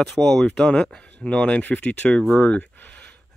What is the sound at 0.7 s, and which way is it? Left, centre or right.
Speech, centre.